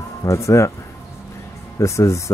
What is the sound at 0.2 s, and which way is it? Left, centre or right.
Speech, left.